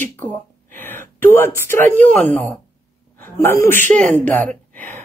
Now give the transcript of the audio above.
Tu odstranjono manušendar.